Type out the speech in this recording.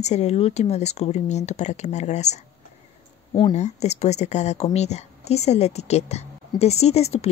Ser el último descubrimiento para quemar grasa. Una después de cada comida, dice la etiqueta. Decides duplicar.